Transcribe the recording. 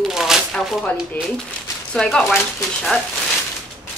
Was Alcoholiday. So I got one t-shirt.